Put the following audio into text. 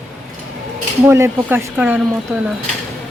বলে প্রকাশ করার মতো না।